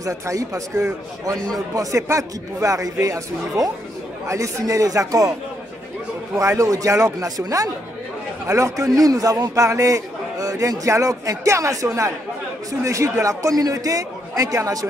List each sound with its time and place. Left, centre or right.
0.0 s a man's voice: right
6.3 s a man's voice: right
8.5 s a man's voice: right